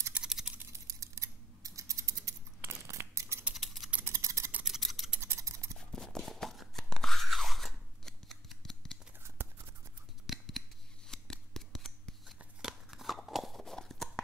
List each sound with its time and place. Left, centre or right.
0.1 s typing: centre
0.7 s typing: right
2.9 s scissors: right
3.5 s scissors: centre
4.0 s a sound: right
4.6 s scissors: centre
5.2 s scissors: right
5.8 s crunch: centre
9.4 s a sound: right
10.2 s scissors: centre
12.6 s a sound: centre